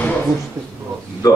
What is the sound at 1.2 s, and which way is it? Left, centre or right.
Speech, left.